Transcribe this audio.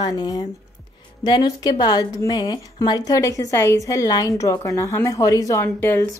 हैं। Then उसके बाद में हमारी थर्ड एक्सरसाइज है लाइन ड्रॉ करना। हमें हॉरिजॉन्टल्स,